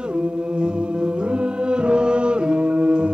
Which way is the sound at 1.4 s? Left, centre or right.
Right.